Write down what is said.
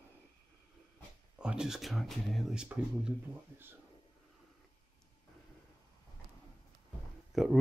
I just can't get how these people live like this. Got